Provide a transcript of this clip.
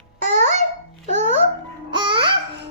O, U, A.